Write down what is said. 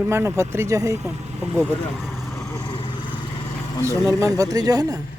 માનો ભત્રીજો હે ઈ કોણ? પગ્ગો ભત્રીજો. સોનલમાન ભત્રીજો હે ને?